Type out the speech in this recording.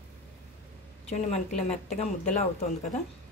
చూడండి, మనకి ఇలా మెత్తగా ముద్దలా అవుతుంది కదా.